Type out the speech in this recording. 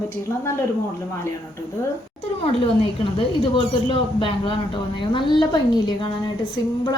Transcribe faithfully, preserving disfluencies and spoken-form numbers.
പറ്റിയിട്ടുള്ള നല്ലൊരു മോഡൽ മാലയാണ് കേട്ടോ ഇത്. അടുത്തൊരു മോഡൽ വന്നേക്കണത് ഇതുപോലത്തെ ഒരു ലോക്ക് ബാങ്കിളാണ് കേട്ടോ വന്നേക്കുന്നത്. നല്ല ഭംഗിയില്ലേ കാണാനായിട്ട്? സിമ്പിൾ.